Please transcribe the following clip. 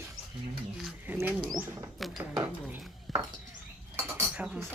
ให้แม่หมู เข้า